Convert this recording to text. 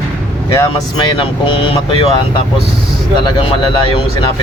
Kaya mas mainam kung matuyuan tapos talagang malala yung sinapit.